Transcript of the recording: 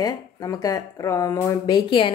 നമുക്ക് ബേക്ക് ചെയ്യാൻ.